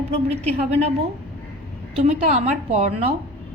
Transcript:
প্রবৃত্তি হবে না বউ? তুমি তো আমার পর নও।